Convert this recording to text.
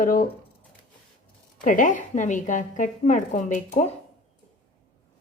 ಬರೋ ಕಡೆ ನಾವೀಗ ಕಟ್ ಮಾಡ್ಕೊಬೇಕು.